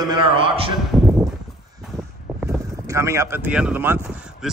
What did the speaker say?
Them in our auction coming up at the end of the month. This